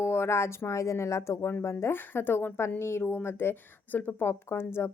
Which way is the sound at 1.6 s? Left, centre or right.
Left.